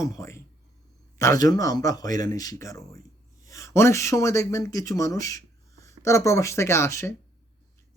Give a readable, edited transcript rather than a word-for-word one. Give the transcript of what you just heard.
হয়, তার জন্য আমরা হয়রানির শিকার হই। অনেক সময় দেখবেন কিছু মানুষ তারা প্রবাস থেকে আসে।